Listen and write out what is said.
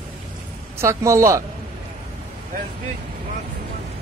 Chakmonlar.